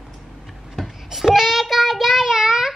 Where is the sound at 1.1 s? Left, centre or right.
Centre.